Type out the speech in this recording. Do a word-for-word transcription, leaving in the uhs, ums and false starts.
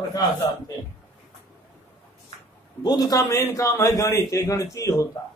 प्रकाश डालते हैं। बुध का मेन काम है गणित, ये गणितीय होता है।